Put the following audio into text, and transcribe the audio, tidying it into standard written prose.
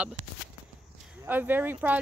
I'm very proud.